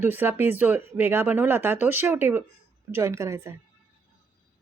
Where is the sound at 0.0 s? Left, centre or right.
Centre.